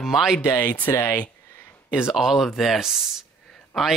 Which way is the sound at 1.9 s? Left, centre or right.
Centre.